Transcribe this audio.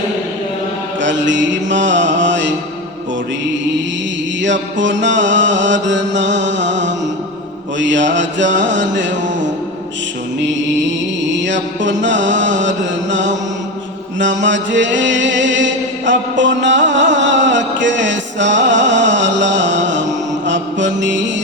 কালিমায় পড়ি আপনার নাম, ওই আজানেও শুনি আপনার নাম, নামাজে আপনাকে সালাম, আপনি।